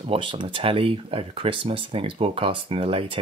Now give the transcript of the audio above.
Watched on the telly over Christmas. I think it was broadcast in the late